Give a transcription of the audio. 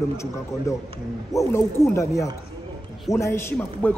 Mchunga kondoo. Wewe una ukuu ndani yako, una heshima kubwa.